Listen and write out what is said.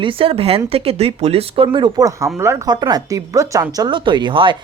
পুলিশের ভ্যান থেকে দুই পুলিশকর্মীর উপর হামলার ঘটনায় তীব্র চাঞ্চল্য তৈরি হয়।